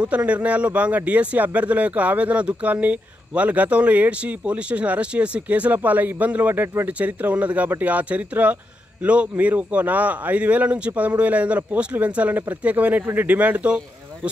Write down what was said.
నూతన నిర్ణయాల్లో భాగంగా డిఎస్సి అభ్యర్థుల యొక్క ఆవేదన దుఃఖాన్ని వాళ్ళు గతంలో ఏడ్చి police station arrest చేసి కేసుల పాలై ఇబ్బందులు పడ్డటువంటి చరిత్ర ఉన్నది. కాబట్టి ఆ చరిత్రలో మీరు ఒక 5,000 నుంచి 13,500 పోస్టులు పెంచాలనే ప్రత్యేకమైనటువంటి డిమాండ్తో.